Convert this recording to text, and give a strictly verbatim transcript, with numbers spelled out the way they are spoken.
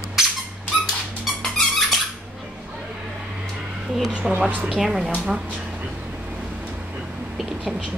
You just wanna watch the camera now, huh? Big attention.